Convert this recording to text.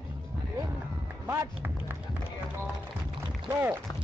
In match. Go.